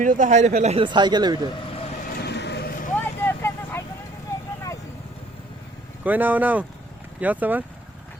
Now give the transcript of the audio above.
তো হাইরে ফেলে সাইকেলে উঠে। কই নাও নাও, কি হচ্ছে আমার?